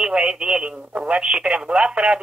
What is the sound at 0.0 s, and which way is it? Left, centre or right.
Speech, centre.